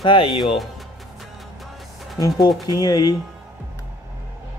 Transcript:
Tá aí, ó. Um pouquinho aí.